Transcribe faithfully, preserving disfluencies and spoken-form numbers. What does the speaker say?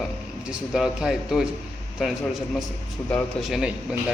જે સુધારો થાય તો જ ત્રણસો અડસઠમાં સુધારો થશે નહીં. બંધારણ.